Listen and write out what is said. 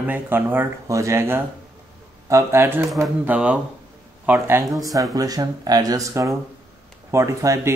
में कन्वर्ट हो जाएगा। अब एडजस्ट बटन दबाओ और angle circulation adjust करो 45 डिग्री।